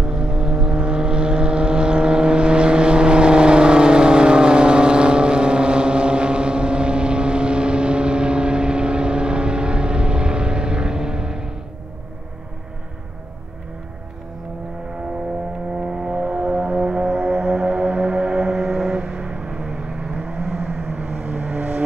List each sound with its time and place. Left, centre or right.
0.0 s vehicle: centre
15.8 s a sound: right
16.2 s music: right; by 20.6 s centre
20.6 s vehicle: right